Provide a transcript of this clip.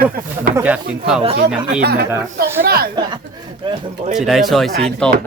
ຫຼັງຈາກกินข้าวกินหยังอิ่มแล้วก็ สิได้ซอยซีนต่อ.